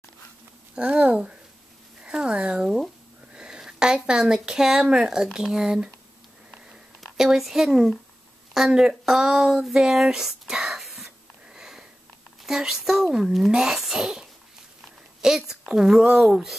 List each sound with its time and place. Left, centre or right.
0.7 s speech: right
7.2 s a woman's voice: centre
11.1 s wheeze: centre
12.4 s a woman's voice: centre
15.2 s speech: centre